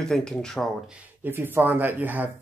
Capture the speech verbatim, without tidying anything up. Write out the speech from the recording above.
And controlled. If you find that you have